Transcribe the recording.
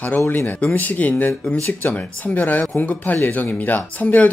잘 어울리는 음식이 있는 음식점을 선별하여 공급할 예정입니다. 선별된